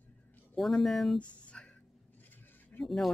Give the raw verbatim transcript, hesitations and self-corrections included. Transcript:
Ornaments. I don't know.